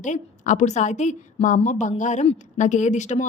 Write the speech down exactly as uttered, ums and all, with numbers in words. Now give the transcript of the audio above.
అప్పుడు సాహితి, మా అమ్మ బంగారం, నాకు ఏది ఇష్టమో.